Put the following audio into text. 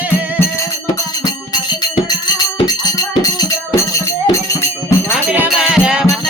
Rama Rama.